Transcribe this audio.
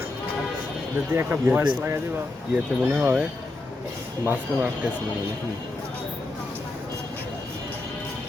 যদি একটা ভয়েস লাগাই দিবা। ইয়েতে মনে হয় মাছ মনে আটকাইছে মনে হয় নাকি?